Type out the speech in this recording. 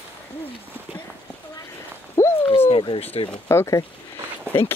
Woo! It's not very stable. Okay. Thank you.